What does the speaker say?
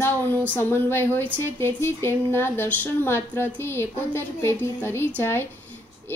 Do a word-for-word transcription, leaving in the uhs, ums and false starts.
સમન્વય હોય છે, તેથી તેમના દર્શન માત્રથી એકોતેર પેઢી તરી જાય.